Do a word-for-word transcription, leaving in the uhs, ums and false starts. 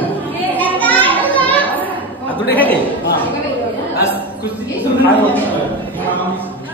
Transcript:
हात खाने। बस।